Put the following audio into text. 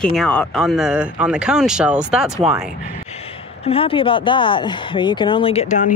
out on the cone shells, that's why. I'm happy about that. But you can only get down